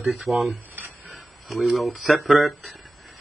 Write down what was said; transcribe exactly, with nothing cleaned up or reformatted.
This one we will separate.